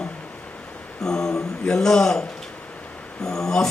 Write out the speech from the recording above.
ಎಲ್ಲ.